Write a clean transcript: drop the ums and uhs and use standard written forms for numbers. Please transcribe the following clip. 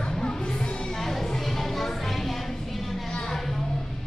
Lila, stand on this side, Adam, stand on that side.